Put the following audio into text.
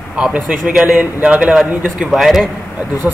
आपने स्विच में क्या लगा के लगा देनी है, जो उसकी वायर है दूसरा।